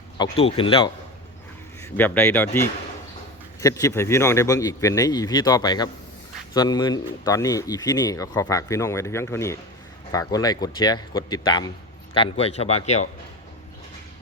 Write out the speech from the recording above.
เอาตู้ขึ้นแล้ว แบบใดเดี๋ยวที่ เฮ็ดคลิปให้พี่น้องได้เบิ่งอีกเป็นใน EP ต่อไปครับ ส่วนมื้อตอนนี้ EP นี้ก็ขอฝากพี่น้องไว้เพียงเท่านี้ ฝากกดไลค์กดแชร์กดติดตามก้านกล้วยชบาแก้ว